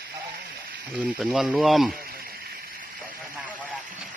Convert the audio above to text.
อื่นเป็นวันรวม